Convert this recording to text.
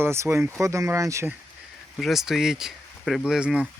Своїм ходом раніше, вже стоїть приблизно.